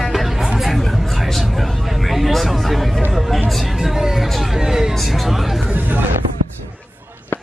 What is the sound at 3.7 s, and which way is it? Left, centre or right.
Speech, centre.